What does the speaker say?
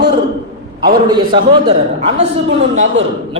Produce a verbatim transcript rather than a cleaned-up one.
அவருடைய சகோதரர் அனஸ் இப்னு நதுர்.